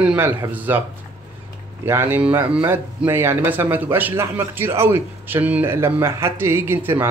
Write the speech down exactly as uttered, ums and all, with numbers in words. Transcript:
الملح بالظبط. يعني ما ما ما- يعني مثلا ما تبقاش اللحمة كتير قوي، عشان لما حد يجي انت مع.